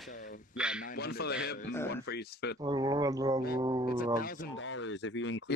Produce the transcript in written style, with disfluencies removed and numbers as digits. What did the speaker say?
So yeah, One for the hip and one for each foot. It's $1,000 if you include.